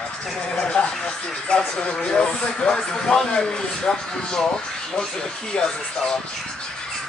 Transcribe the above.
Zawsze mówię, Tutaj chyba jest Gonił i No, żeby kija została.